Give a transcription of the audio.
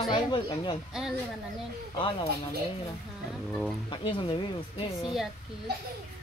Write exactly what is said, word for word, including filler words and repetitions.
El bananero. Ah, la bananera. Oh. Aquí es donde vive usted. Sí, aquí.